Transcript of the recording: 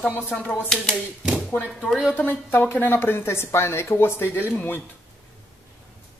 Tá mostrando pra vocês aí o conector e eu também tava querendo apresentar esse painel aí que eu gostei dele muito.